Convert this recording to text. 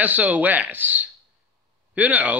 SOS. You know,